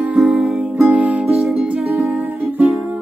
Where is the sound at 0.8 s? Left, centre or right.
Right.